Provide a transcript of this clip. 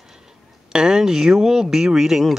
And you will be reading